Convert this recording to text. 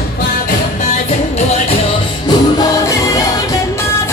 花朵把人我留。